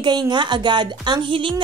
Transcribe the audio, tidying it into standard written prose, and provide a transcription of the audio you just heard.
Nga agad ang hiling.